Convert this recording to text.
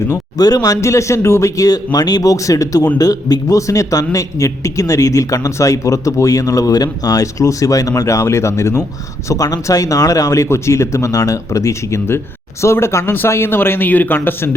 വെറും 5 ലക്ഷം രൂപയ്ക്ക് മണി ബോക്സ് എടുത്തുകൊണ്ട് ബിഗ് ബോസിനെ തന്നെ ഞെട്ടിക്കുന്ന രീതിയിൽ കണ്ണൻ സായി പുറത്തു പോയി എന്നുള്ള വിവരം എക്സ്ക്ലൂസീവായി നമ്മൾ രാവിലെ തന്നിരുന്നു. സോ കണ്ണൻ സായി നാളെ രാവിലെ കൊച്ചിയിലെത്തുമെന്നാണ് പ്രതീക്ഷിക്കുന്നത്. സോ ഇവിടെ കണ്ണൻ സായി എന്ന് പറയുന്ന ഈ ഒരു കണ്ടസ്റ്റന്റ്